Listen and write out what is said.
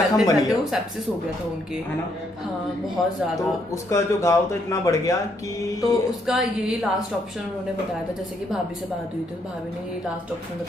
फैलते वो सेप्सिस हो गया था उनके, है ना? हाँ, बहुत ज्यादा। तो उसका जो घाव था इतना बढ़ गया कि तो उसका यही लास्ट ऑप्शन उन्होंने बताया था। जैसे कि भाभी से बात हुई थी तो भाभी ने यही लास्ट ऑप्शन।